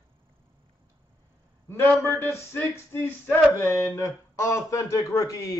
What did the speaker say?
Number to 67, authentic rookie